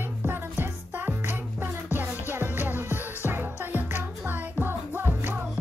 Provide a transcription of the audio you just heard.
Venom, this that pink venom. Get 'em, get 'em, get 'em. Straight till you don't like. Whoa, whoa, whoa.